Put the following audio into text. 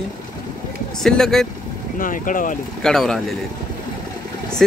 शिल्लक आहेत? नाही, कडाव आले. कडावर आलेले आहेत.